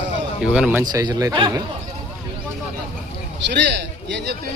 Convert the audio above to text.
ఇవి కానీ మంచి సైజులో అయితే ఉన్నాయి.